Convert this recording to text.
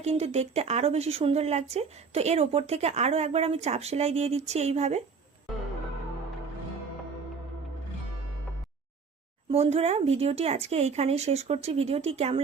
কিন্তু দেখতে আরও বেশি সুন্দর লাগছে। তো এর ওপর থেকে আরও একবার আমি চাপ সেলাই দিয়ে দিচ্ছি এইভাবে। বন্ধুরা, ভিডিওটি আজকে এইখানেই শেষ করছি। ভিডিওটি কেমন